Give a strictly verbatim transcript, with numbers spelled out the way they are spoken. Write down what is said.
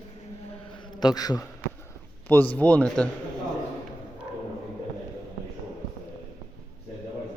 Так що позвоните.